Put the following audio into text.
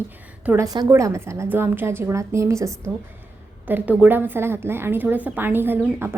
थोडासा गोडा मसाला, जो आमच्या जेवणात नेहमीच असतो, तर तो गोडा मसाला घातला आहे आणि थोडंसं पाणी घालून आपण.